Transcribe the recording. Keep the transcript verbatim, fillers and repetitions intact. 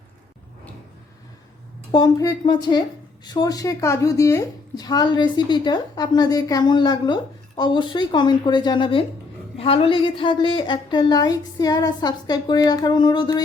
Pomfret মাছের সর্ষে কাজু দিয়ে ঝাল রেসিপিটা আপনাদের কেমন লাগলো অবশ্যই কমেন্ট করে জানাবেন। ভালো লেগে থাকলে একটা লাইক, শেয়ার আর সাবস্ক্রাইব করে রাখার অনুরোধ।